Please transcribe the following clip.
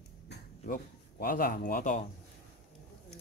Gốc quá già mà quá to.